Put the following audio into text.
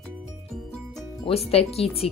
Ось такі.